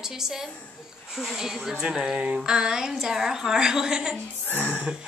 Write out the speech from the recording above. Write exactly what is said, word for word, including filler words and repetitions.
Tucson. What is your name? I'm Dara Horowitz.